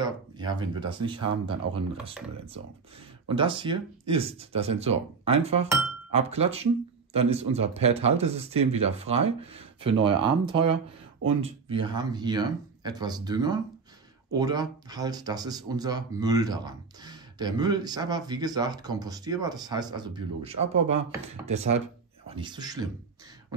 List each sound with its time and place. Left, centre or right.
0.0 s speech: centre
3.3 s speech: centre